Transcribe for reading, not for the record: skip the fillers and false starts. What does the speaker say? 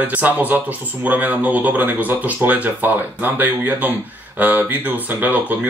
Leđa samo zato što su mu ramena mnogo dobra, nego zato što leđa fale. Znam da je u jednom videu sam gledao kod